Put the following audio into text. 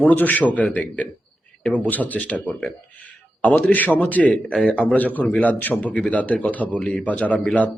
মনোযোগ সহকারে দেখবেন এবং বোঝার চেষ্টা করবেন। আমাদের এই সমাজে আমরা যখন মিলাদ সম্পর্কে বিদাতের কথা বলি বা যারা মিলাদ